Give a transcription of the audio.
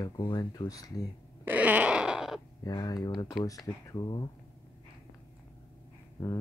Going to sleep. Yeah, you wanna go sleep too?